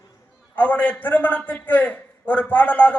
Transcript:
அவருடைய திருமணத்திற்கு ஒரு பாடலாக.